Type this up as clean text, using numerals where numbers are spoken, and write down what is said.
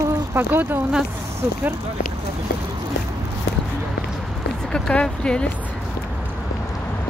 Погода у нас супер. Видите, какая прелесть.